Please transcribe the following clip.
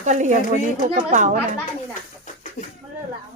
กะเหรี่ยงวันนี้พกกระเป๋านะ มันเลิกละ